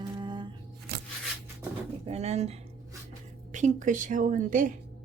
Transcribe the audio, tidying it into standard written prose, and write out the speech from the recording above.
이거는 핑크 샤워인데.